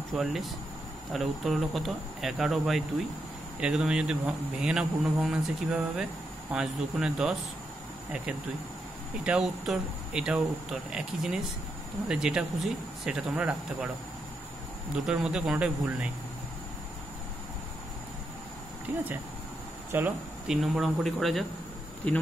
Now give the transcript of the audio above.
44। তাহলে উত্তর হলো কত? 11/2। এটাকে তুমি যদি ভেঙে নাও পূর্ণ ভগ্নাংশে কীভাবে হবে? 5 দুগুণে 10, 1-এর 2। এটাও উত্তর, এটাও উত্তর, একই জিনিস। তোমাদের যেটা খুশি সেটা তোমরা রাখতে পারো, দুটোর মধ্যে কোনোটাই ভুল নেই। ঠিক আছে, চলো 3 নম্বর অঙ্কটি করা যাক। 3।